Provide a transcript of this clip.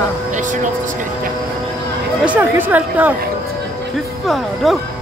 Det er ikke lov til å skrike. Jeg snakkes, Velter. Fy fader.